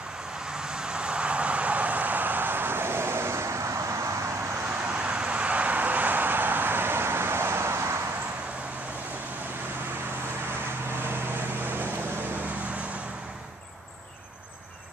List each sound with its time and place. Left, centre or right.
0.7 s vehicle: centre; by 4.1 s right
4.6 s vehicle: right